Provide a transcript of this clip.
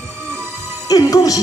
因讲是。